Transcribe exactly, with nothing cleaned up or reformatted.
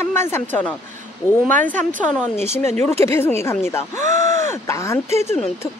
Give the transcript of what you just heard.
삼만 삼천 원, 오만 삼천 원이시면 요렇게 배송이 갑니다. 나한테 주는 특.